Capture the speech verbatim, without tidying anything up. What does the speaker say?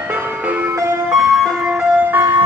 (no speech)